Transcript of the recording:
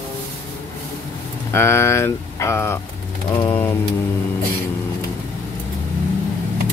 And.